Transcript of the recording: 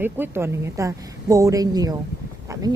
Cuối tuần thì người ta vô đây nhiều. Tại mấy.